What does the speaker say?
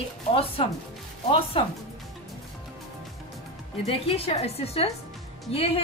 Awesome, awesome. ये देखिए sisters, ये है।